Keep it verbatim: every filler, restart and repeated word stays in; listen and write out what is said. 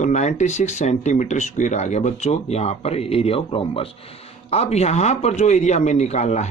तो छियानवे centimetre square आ गया बच्चों यहाँ पर area of rhombus. अब यहाँ पर जो एरिया में निकालना।